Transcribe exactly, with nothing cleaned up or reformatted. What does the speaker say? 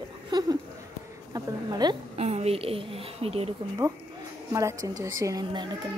അപ്പോൾ നമ്മൾ വീഡിയോ എടുക്കുമ്പോൾ നമ്മുടെ അച്ഛൻ ചോദിച്ചു എന്താ എടുക്കുന്നത്.